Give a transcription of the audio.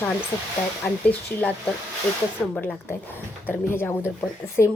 छान फुगत आहेत आणि टेस्टीला तर एकच नंबर लागत आहेत. तर मी ह्याच्या अगोदर पण सेम.